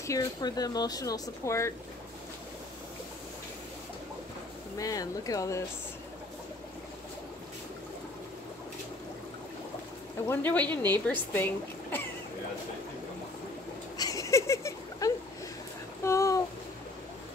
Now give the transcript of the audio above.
Here for the emotional support. Man, look at all this. I wonder what your neighbors think. Yeah, they think I'm a freak. Oh.